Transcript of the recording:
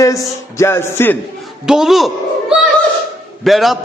Ses gelsin. Dolu. Boş. Berat.